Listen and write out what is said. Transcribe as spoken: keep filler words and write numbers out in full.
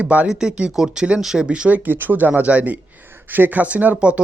বাড়িতে কি করছিলেন সে বিষয়ে কিছু জানা যায়নি। শেখ হাসিনার পতন।